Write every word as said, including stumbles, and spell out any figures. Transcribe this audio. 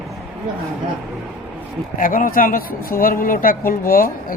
এখন হচ্ছে আমরা সুপার গ্লুটা খুলবো।